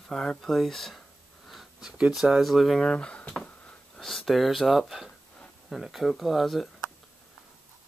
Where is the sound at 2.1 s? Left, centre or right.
Centre.